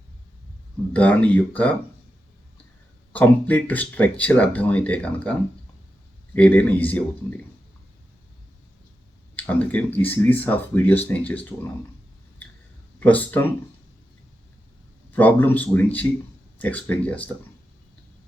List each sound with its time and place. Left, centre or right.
0.9 s speech: centre
3.1 s speech: centre
9.3 s speech: centre
13.0 s speech: centre
15.1 s speech: centre